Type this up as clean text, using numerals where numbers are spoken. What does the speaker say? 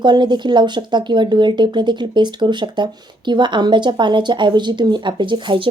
कॉलने देखील लावू शकता किंवा डुएल टेपने देखील पेस्ट करू शकता किंवा आंब्याच्या पानाच्या ऐवजी तुम्ही आपले जे खायचे.